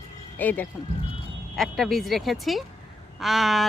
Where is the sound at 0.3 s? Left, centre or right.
Centre.